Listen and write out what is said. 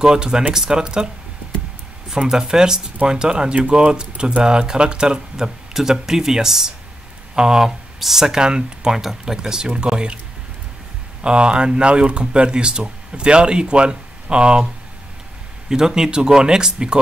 Go to the next character from the first pointer, and you go to the character to the previous second pointer, like this. You will go here, and now you will compare these two. If they are equal, you don't need to go next.